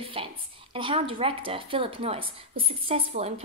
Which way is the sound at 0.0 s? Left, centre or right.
Centre.